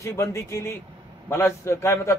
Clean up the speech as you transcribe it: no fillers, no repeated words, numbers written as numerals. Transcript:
बंदी केली, मला काय म्हणतात.